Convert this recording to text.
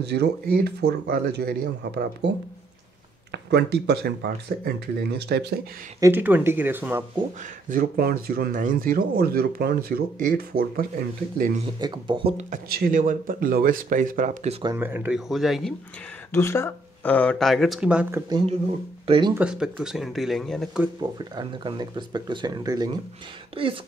0.084 वाला जो एरिया वहाँ पर आपको 20% पार्ट से एंट्री लेनी है। इस टाइप से 80-20 के रेशो में आपको 0.090 और 0.084 पर एंट्री लेनी है। एक बहुत अच्छे लेवल पर लोवेस्ट प्राइस पर आपके इस कॉइन में एंट्री हो जाएगी। दूसरा टारगेट्स की बात करते हैं, जो ट्रेडिंग पर्सपेक्टिव से एंट्री लेंगे यानी quick profit earn करने के पर्सपेक्टिव से एंट्री लेंगे तो इस